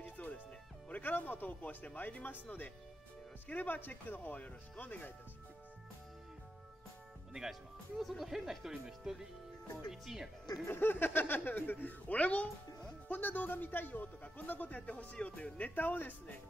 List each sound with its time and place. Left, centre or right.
0.0 s music: left
1.0 s speech: left
3.4 s speech: left
8.0 s speech: centre
10.7 s speech: left
13.1 s speech: left
15.7 s speech: left